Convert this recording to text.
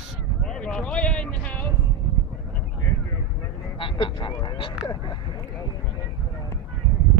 Troya in the house.